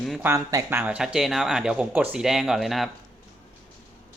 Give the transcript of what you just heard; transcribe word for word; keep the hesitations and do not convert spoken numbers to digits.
ความแตกต่างแบบชัดเจนนะครับ อ่ะเดี๋ยวผมกดสีแดงก่อนเลยนะครับ